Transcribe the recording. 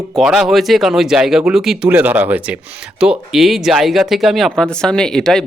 করা হয়েছে, কারণ ওই জায়গাগুলোকেই তুলে ধরা হয়েছে। তো এই জায়গা থেকে আমি আপনাদের সামনে এটাই।